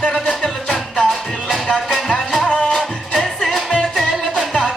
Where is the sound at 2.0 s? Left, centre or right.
Centre.